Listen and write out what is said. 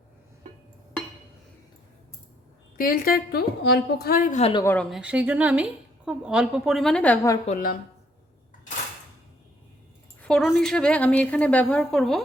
তেলটা একটু অল্প খাওয়াই ভালো গরমে, সেই জন্য আমি খুব অল্প পরিমাণে ব্যবহার করলাম। ফোড়ন হিসেবে আমি এখানে ব্যবহার করব।